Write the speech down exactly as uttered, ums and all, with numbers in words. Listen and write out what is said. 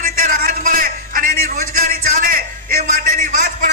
રીતે રાહત મળે અને એની રોજગારી ચાલે એ માટેની વાત પણ.